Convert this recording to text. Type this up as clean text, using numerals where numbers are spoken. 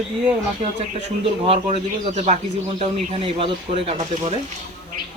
দিয়ে ওনাকে হচ্ছে একটা সুন্দর ঘর করে দিব, যাতে বাকি জীবনটা উনি এখানে ইবাদত করে কাটাতে পারে।